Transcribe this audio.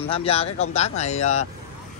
Tham gia cái công tác này.